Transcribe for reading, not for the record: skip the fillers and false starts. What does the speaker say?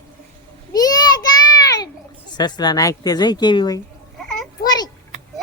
સસલા નાખ તે જોઈ કેવી હોય. થોડી.